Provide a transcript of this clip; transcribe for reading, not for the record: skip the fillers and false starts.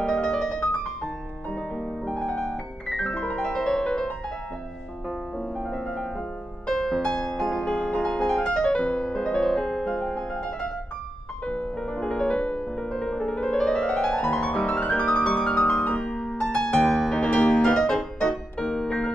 (no speech)